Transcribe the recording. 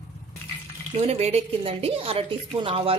నూనె వేడెక్కిందండి. అర tea spoon ఆవాలు.